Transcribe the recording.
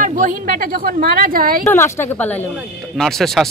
আমার বহিন বেটা যখন মারা যায়, নার্সটাকে পালাইলো। নার্সের শাস্তি।